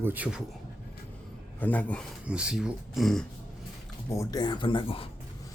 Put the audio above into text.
ကိုချွတ်ဖို့ဖိနပ်ကိုမစီးဖို့အပေါ်တန်းဖိနပ်ကို။